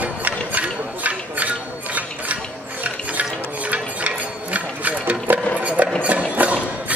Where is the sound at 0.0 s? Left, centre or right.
Right.